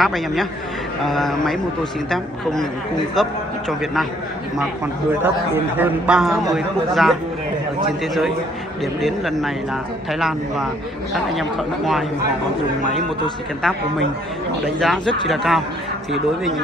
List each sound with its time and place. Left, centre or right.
0.0 s a man's voice: centre
5.2 s a man's voice: centre
12.8 s a man's voice: left
13.6 s a man's voice: centre